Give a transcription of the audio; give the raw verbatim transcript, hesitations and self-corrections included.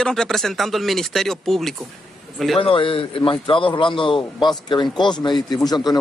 Representando el Ministerio Público. Bueno, el, el magistrado Rolando Vázquez Bencosme y Tiburcio Antonio.